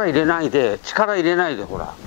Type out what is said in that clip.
入れないで、力入れないで、ほら。